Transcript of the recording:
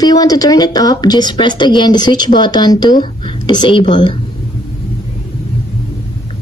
If you want to turn it off, just press again the switch button to disable.